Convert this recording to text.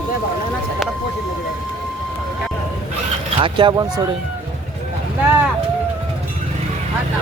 आख्या बनसोडे.